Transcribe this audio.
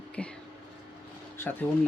ওকে। সাথে ওড়না।